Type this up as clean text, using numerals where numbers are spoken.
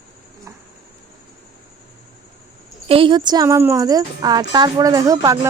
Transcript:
এই হচ্ছে আমার মহাদেব। আর তারপরে দেখো পাগলা।